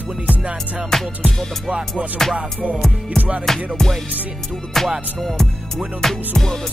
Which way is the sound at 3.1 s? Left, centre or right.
Right.